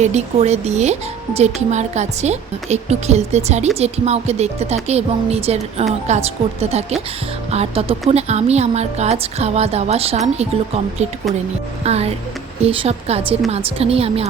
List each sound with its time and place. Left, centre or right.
0.0 s a woman's voice: right
11.8 s a woman's voice: right